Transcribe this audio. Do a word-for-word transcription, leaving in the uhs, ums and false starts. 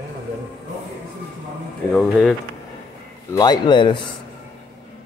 You go here, light lettuce.